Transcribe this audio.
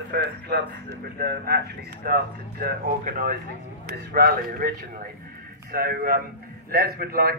The first clubs that would actually started organising this rally originally. So Les would like